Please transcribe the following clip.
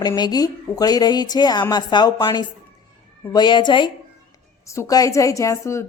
આપણી મેગી ઉકળી રહી છે. આમાં સાવ પાણી વયા જાય, સુકાઈ જાય જ્યાં સુધી.